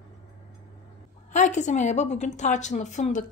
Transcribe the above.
Herkese merhaba. Bugün tarçınlı fındıklı